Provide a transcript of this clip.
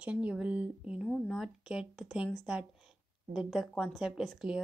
You will not get the things that the concept is clear.